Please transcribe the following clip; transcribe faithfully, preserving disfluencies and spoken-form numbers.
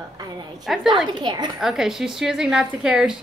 And I choose not I feel like to care. Okay, she's choosing not to care.